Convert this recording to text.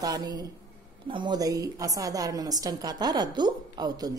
అని నమోదయి అసాధారణ నష్టం ఖాతా రద్దు అవుతుంది.